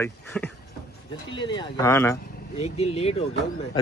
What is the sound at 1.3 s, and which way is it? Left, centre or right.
Speech, centre.